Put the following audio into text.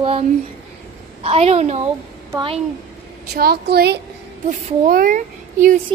I don't know, buying chocolate before you see.